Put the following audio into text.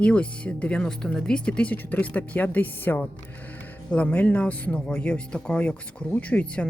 І ось 90 на 200, 1350. Ламельна основа. Є ось така, як скручується.